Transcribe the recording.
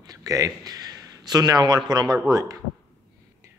Okay, so now I want to put on my rope.